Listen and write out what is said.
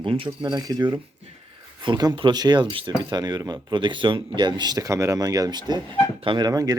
Bunu çok merak ediyorum. Furkan Pro şey yazmıştı bir tane yoruma. Prodüksiyon gelmiş işte, kameraman gelmişti. Kameraman gerek.